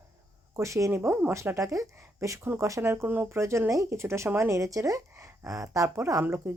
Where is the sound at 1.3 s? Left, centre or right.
Right.